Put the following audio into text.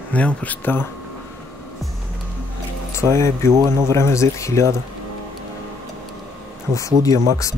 Нямам представа. Това е било едно време Z1000. В лудия Макс.